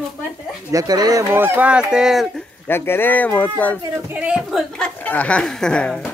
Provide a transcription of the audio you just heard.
Ya queremos pastel, ya queremos pastel. Pero queremos pastel. Ajá.